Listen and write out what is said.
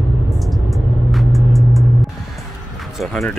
It's 100